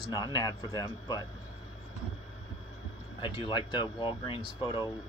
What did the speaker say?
Not an ad for them, but I do like the Walgreens photo.